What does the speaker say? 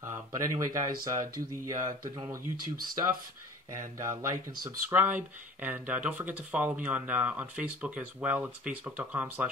But anyway, guys, do the normal YouTube stuff and like and subscribe. And don't forget to follow me on Facebook as well. It's facebook.com/